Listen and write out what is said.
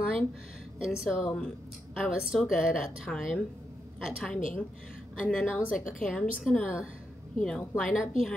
Line, and so I was still good at timing. And then I was like, okay, I'm just gonna, line up behind.